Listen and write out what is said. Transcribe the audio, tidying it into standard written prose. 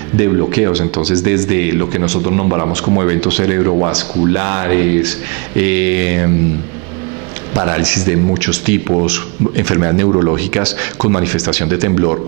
De bloqueos. Entonces, desde lo que nosotros nombramos como eventos cerebrovasculares, parálisis de muchos tipos, enfermedades neurológicas con manifestación de temblor.